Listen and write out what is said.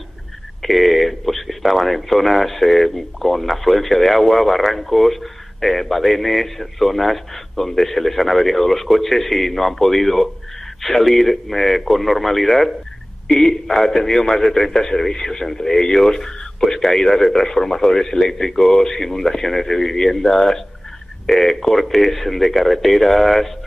que, pues, estaban en zonas con afluencia de agua, barrancos, badenes, zonas donde se les han averiado los coches y no han podido salir con normalidad, y ha atendido más de 30 servicios, entre ellos pues caídas de transformadores eléctricos, inundaciones de viviendas, cortes de carreteras.